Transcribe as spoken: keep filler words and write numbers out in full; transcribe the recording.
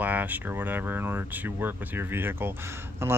Flashed or whatever in order to work with your vehicle, unless